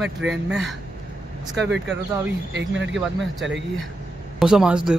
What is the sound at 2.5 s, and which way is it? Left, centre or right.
Speech, right.